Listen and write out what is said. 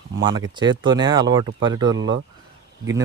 మనకి చేత్తోనే అలవాటు పల్లెటూరులో. గిన్నె.